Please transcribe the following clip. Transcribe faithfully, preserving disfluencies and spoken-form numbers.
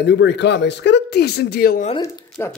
Newbury Comics. Got a decent deal on it. Not the